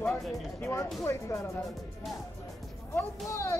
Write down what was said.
He wants to play set of them. Oh boy!